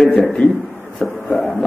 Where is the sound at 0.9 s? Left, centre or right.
Centre.